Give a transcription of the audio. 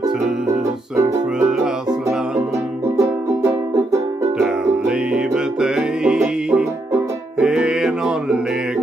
Tusen sjöars land, där livet ej är någon lek.